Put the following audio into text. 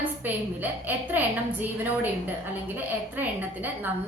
സ്പേമിൽ എത്ര എണ്ണം ജീവനോടെയുണ്ട് അല്ലെങ്കിൽ എത്ര എണ്ണത്തിന്.